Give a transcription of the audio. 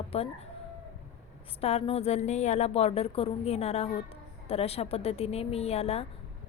आपण स्टार नोझलने याला बॉर्डर करून घेणार आहोत. तर अशा पद्धतीने मी याला.